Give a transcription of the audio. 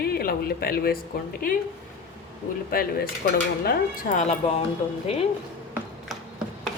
ఇలా ఉల్లిపాయలు వేసుకోండి. ఉల్లిపాయలు వేసుకోవడం వల్ల చాలా బాగుంటుంది.